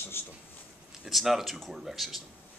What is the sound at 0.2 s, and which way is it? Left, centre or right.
Speech, left.